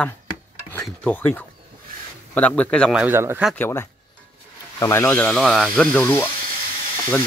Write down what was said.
Kinh to kinh khủng. Và đặc biệt cái dòng này bây giờ nó khác kiểu này. Dòng này nó giờ nó là gân dầu lụa. Gân.